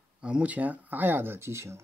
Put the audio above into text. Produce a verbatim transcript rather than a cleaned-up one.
啊，目前阿雅的机型。